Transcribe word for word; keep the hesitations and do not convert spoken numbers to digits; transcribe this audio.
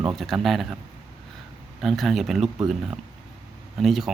ออกจากกันได้นะครับ ด้านข้างจะเป็นลูกปืนนะครับ อันนี้จะของ